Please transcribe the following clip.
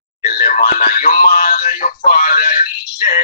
Tell them honor your mother, your father each day.